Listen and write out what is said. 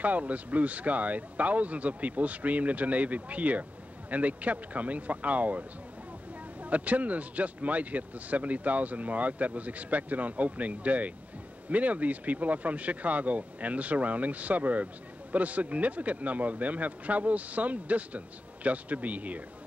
Cloudless blue sky, thousands of people streamed into Navy Pier, and they kept coming for hours. Attendance just might hit the 70,000 mark that was expected on opening day. Many of these people are from Chicago and the surrounding suburbs, but a significant number of them have traveled some distance just to be here.